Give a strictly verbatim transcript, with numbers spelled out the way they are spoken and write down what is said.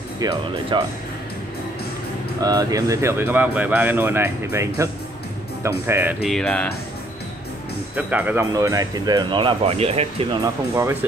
Kiểu lựa chọn. À, thì em giới thiệu với các bác về ba cái nồi này. Thì về hình thức tổng thể thì là tất cả các dòng nồi này thì đều nó là vỏ nhựa hết, chứ nó không có cái sự.